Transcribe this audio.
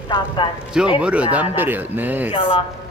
Se on moro Tampereelta näes.